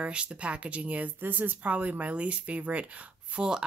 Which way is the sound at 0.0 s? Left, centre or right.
Right.